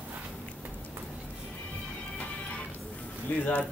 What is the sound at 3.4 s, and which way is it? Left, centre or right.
Speech, left.